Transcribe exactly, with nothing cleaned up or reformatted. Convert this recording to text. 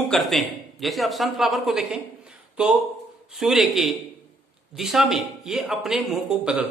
करते हैं। जैसे आप सनफ्लावर को देखें तो सूर्य के दिशा में ये अपने मुंह को बदलते।